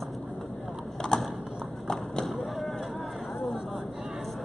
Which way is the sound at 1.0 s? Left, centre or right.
Centre.